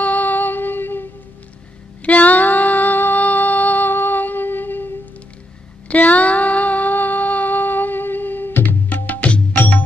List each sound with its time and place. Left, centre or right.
0.0 s music: left
2.0 s music: left
5.9 s a sound: left
8.8 s music: left